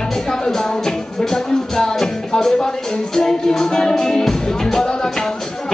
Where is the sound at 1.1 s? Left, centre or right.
Centre.